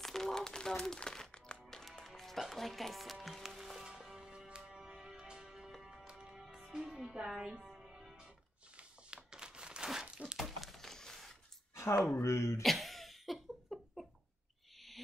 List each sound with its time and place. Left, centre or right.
0.0 s music: centre
4.3 s music: centre
6.4 s music: centre
8.7 s crumpling: centre
10.1 s thunk: centre
10.4 s a sound: centre
11.7 s speech: left
12.6 s a sound: centre